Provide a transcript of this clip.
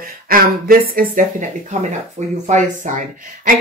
This is definitely coming up for you, fire sign.